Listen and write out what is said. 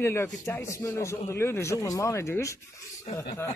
Leuke tijd, smullen zonder lullen, zonder mannen dus.